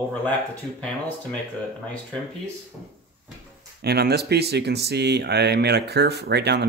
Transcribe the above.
Overlap the two panels to make a nice trim piece. And on this piece you can see I made a kerf right down the